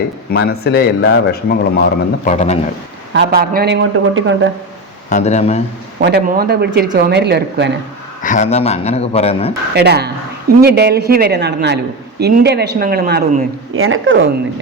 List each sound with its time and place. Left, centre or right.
0.3 s speech: left
3.1 s speech: right
5.0 s speech: centre
6.0 s speech: right
8.2 s speech: centre
9.7 s speech: right